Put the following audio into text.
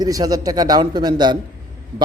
30,000 টাকা down payment দেন।